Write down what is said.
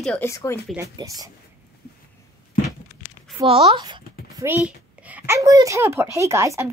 Video is going to be like this. Fall off, 3. I'm going to teleport. Hey guys, I'm